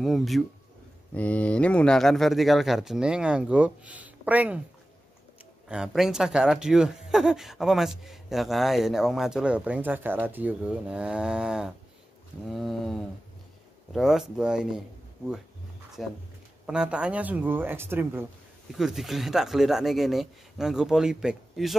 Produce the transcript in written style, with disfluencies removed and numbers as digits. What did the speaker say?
Mumbyuk. Nih, ini menggunakan vertical gardening nganggo pring. Nah, pring cagak radio. Apa, Mas? Ya kae nek wong macul ya pring cagak radio, Bro. Nah. Terus dua ini. Wah, jan. Penataannya sungguh ekstrim, Bro. Iku digeletak-geletak nih kene nganggo polybag. Iso.